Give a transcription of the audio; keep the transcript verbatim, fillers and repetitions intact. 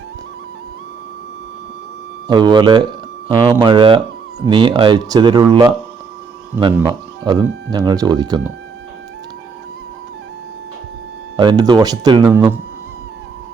അതുപോലെ ആ മഴ നീ അയച്ചതിലുള്ള നന്മ, അതും ഞങ്ങൾ ചോദിക്കുന്നു. അതിന്റെ ദോഷത്തിൽ നിന്നും.